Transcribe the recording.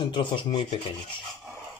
En trozos muy pequeños.